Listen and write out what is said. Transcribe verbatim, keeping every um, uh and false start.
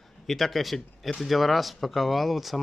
Итак, я все это дело распаковал. Вот сам.